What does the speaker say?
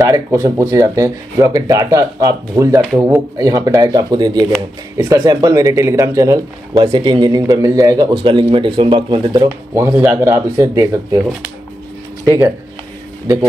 Direct question पूछे जाते हैं, जो आपके डाटा आप भूल जाते हो वो यहाँ पे डायरेक्ट आपको दे दिए गए हैं। इसका सैंपल मेरे Telegram channel YCT engineering पर मिल जाएगा, उसका लिंक मैं डिस्क्रिप्शन बॉक्स में दे रहा हूँ, वहाँ से जाकर आप इसे देख सकते हो। ठीक है, देखो।